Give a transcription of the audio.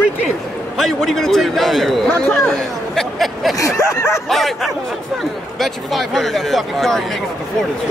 Weekend. What are you going to take down there? My car. All right. Bet you 500 that fucking car ain't making it to Florida.